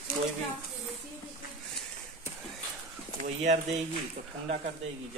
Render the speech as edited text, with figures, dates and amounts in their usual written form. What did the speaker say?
कोई भी वो एयर देगी तो ठंडा कर देगी।